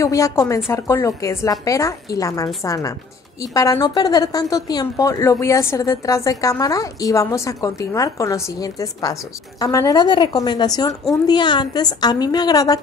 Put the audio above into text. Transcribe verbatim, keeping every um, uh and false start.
Yo voy a comenzar con lo que es la pera y la manzana. Y para no perder tanto tiempo, lo voy a hacer detrás de cámara y vamos a continuar con los siguientes pasos. A manera de recomendación, un día antes a mí me agrada